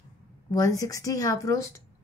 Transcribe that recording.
160 half roast.